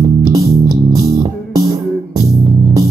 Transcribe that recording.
(no speech)